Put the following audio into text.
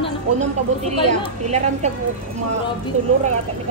Unom ka botelya. Pila ram ka mga tulo ra ata.